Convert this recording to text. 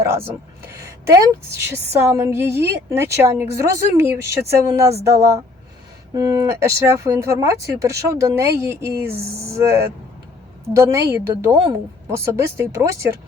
Разом. Тим самим її начальник зрозумів, що це вона здала Ешрефу інформацію, прийшов до неї додому в особистий простір.